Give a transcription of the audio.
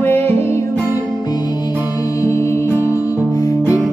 Way we made.